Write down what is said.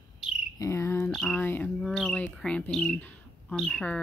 And I am really cramping on her.